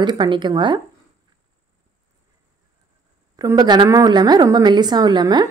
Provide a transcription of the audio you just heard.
மாதிரி பண்ணிக்கோங்க. ரொம்ப கனமாகவும் இல்லாமல் ரொம்ப மெல்லிசாகவும் இல்லாமல்.